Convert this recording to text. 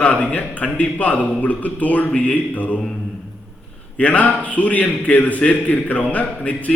கண்டிப்பா அது உங்களுக்கு தோல்வியை தரும். ஏன்னா சூரியன் கேது சேர்க்கை இருக்கிறவங்க நிச்சயம்.